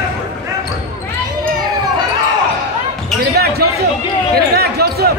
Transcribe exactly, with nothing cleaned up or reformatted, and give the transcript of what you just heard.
Get it back, Joseph. Get it back, Joseph.